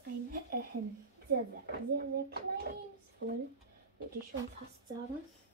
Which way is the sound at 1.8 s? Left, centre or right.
Right.